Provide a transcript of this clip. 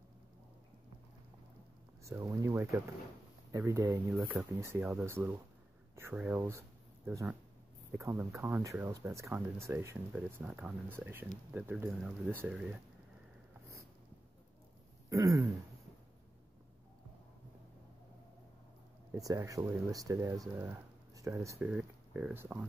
So when you wake up every day and you look up and you see all those little trails, those aren't, they call them contrails, but that's condensation, but it's not condensation that they're doing over this area. It's actually listed as a stratospheric aerosol.